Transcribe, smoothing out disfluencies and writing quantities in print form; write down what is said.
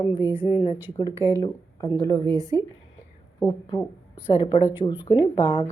వేసిన చిక్కుడుకాయలు అందులో వేసి ఉప్పు సరిపడా చూసుకుని బాగా.